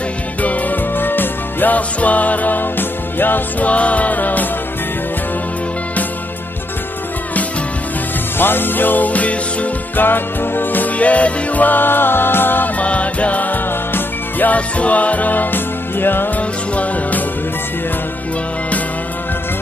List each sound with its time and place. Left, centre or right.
0.4 s music: left
1.8 s music: left
8.4 s music: left
9.9 s music: left
11.0 s music: left
12.7 s music: left
16.3 s music: left